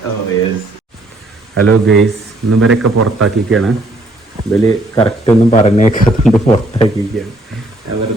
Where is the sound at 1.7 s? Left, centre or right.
Right.